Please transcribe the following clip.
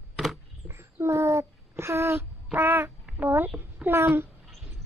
1, 2, 3, 4, 5.